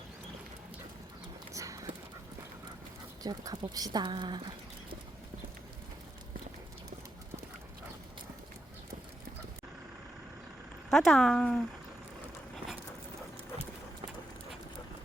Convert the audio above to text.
자, 쭉 가봅시다. 가자.